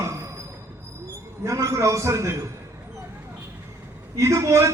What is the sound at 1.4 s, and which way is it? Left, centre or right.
Speech, right.